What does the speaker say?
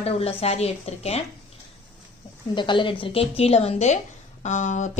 உள்ள saree எடுத்திருக்கேன். இந்த கலர் எடுத்திருக்கேன். கீழே வந்து.